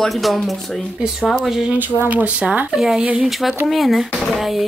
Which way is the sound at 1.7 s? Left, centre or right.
Right.